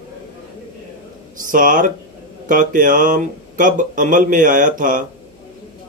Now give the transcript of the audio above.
SAARC का क़याम कब अमल में आया था?